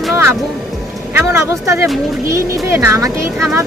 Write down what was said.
আবু এমন অবস্থা যে মুরগি নিবে না আমাকেই থামাবে।